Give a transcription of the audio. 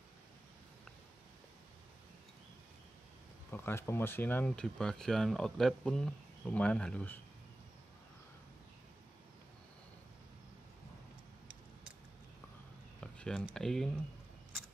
Bekas pemesinan di bagian outlet pun lumayan halus. Bagian in.